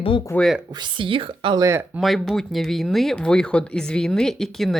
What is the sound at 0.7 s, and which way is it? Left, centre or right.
Speech, right.